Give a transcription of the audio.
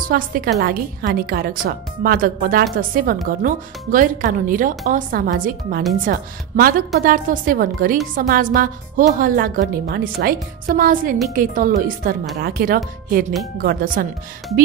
स्वास्थ्यका लागि हानिकारक छ। मादक पदार्थ सेवन गर्नु गैर कानुनी र असामाजिक मानिन्छ। मादक पदार्थ सेवन गरी समाजमा हो हल्ला गर्ने मानिसलाई समाजले निकै तल्लो स्तरमा राखेर हेर्ने गर्दछन्।